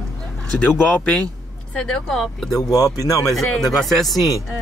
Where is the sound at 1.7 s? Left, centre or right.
Centre.